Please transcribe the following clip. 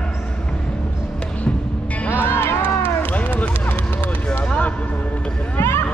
Playing a little unusual, your outside was a little different.